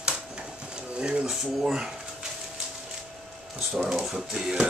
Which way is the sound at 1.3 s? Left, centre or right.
Centre.